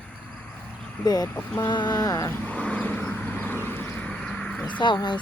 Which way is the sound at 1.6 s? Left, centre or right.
Left.